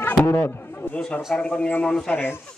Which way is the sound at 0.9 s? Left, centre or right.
Centre.